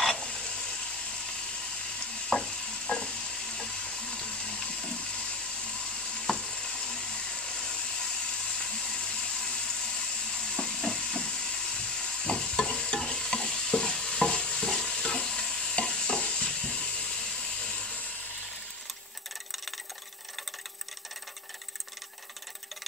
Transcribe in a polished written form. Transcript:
(no speech)